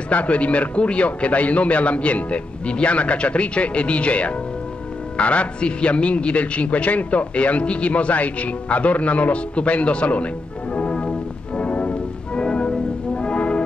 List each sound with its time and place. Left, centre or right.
0.1 s a man's voice: left
13.2 s music: left